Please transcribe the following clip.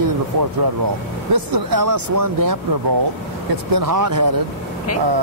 The 4 thread roll. This is an LS1 dampener bolt. It's been hot-headed. Okay.